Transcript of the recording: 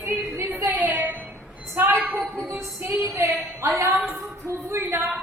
Rize'ye, çay kokulu şehire, ayağımızın tozuyla.